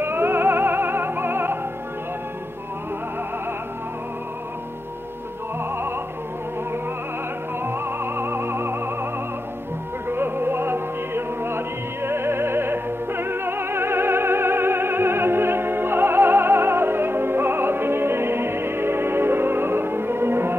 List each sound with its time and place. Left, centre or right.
0.0 s music: right
7.6 s music: right
10.0 s music: right